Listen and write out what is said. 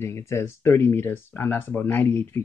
It says 30 meters, and that's about 98 feet.